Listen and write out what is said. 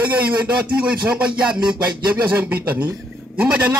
Iwendoti koib songoiyat mi kwa chepyoso eng bitonin. Imoche.